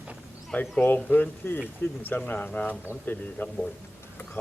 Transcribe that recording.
ไปโกงพื้นที่ที่สง่างามของเจดีย์ข้างบน